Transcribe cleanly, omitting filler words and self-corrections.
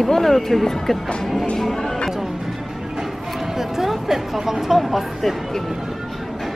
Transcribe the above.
리본으로 들기 좋겠다. 그 트럼펫 가방 처음 봤을 때 느낌이야.